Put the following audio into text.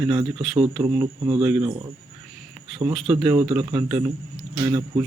ఆయన అధిక స్తోత్రములు పొందదగినవాడు. సమస్త దేవతల కంటెను ఆయన.